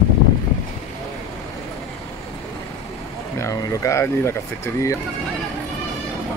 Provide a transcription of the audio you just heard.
Abbiamo i locali, la caffetteria.